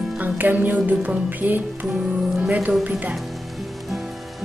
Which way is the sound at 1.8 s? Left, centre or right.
Centre.